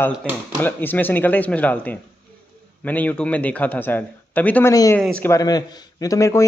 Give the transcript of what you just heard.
डालते हैं, मतलब इसमें से निकलता है, इसमें से डालते हैं। मैंने यूट्यूब में देखा था शायद, तभी तो मैंने ये इसके बारे में, नहीं तो मेरे को।